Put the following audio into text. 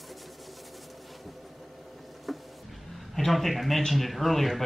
I don't think I mentioned it earlier, but